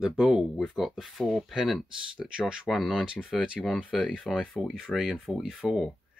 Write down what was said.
The ball, we've got the four pennants that Josh won, 1931, 35, 43 and 44.